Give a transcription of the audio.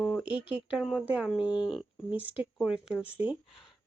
এই কেকটার মধ্যে আমি মিস্টেক করে ফেলছি।